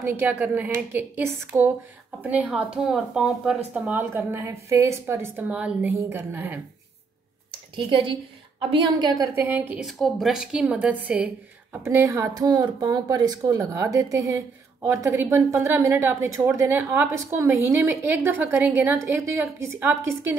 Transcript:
आपने क्या करना है कि इसको अपने हाथों और पाँव पर इस्तेमाल करना है, फेस पर इस्तेमाल नहीं करना है, ठीक है जी। अभी हम क्या करते हैं कि इसको ब्रश की मदद से अपने हाथों और पाँव पर इसको लगा देते हैं और तकरीबन 15 मिनट आपने छोड़ देना है। आप इसको महीने में एक दफ़ा करेंगे ना तो एक तो आप किसके।